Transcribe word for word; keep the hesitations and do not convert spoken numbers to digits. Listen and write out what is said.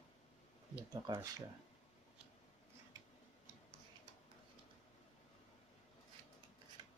Yata kasya.